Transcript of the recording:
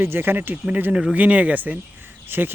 যেখানে ট্রিটমেন্টের জন্য রুগী নিয়ে গেছেন।